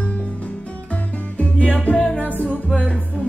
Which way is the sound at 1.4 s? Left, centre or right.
Left.